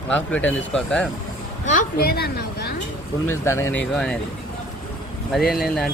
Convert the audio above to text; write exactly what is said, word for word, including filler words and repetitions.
Half plate అని తీసుకోక. Half లేదన్నావుగా. Full meals దండగ నీకు అనేది. అదేం లేదు.